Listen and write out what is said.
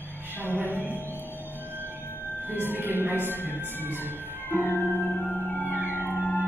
Xiaowen, please begin Ice Prince music.